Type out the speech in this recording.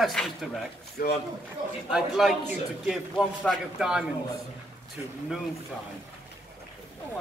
Yes, Mr. Rex. Go on. I'd like you to give one bag of diamonds to Moontime.